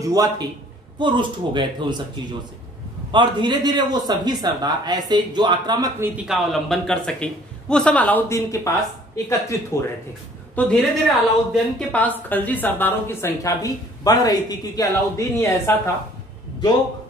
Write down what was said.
जुआ थे वो रुष्ट हो गए थे उन सब चीजों से, और धीरे धीरे वो सभी सरदार ऐसे जो आक्रामक नीति का अवलंबन कर सके वो सब अलाउद्दीन के पास एकत्रित हो रहे थे। तो धीरे धीरे अलाउद्दीन के पास खलजी सरदारों की संख्या भी बढ़ रही थी, क्योंकि अलाउद्दीन ही ऐसा था जो